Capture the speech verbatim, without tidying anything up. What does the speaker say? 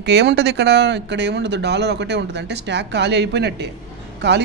ఇంకా ఏముంటుంది ఇక్కడ? ఇక్కడ ఏముండదు, డాలర్ ఒకటే ఉంటుంది. అంటే స్టాక్ ఖాళీ అయిపోయినట్టే. ఖాళీ.